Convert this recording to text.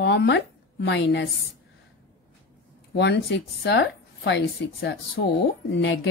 Common minus 1 6 are 5 6 are. So negative.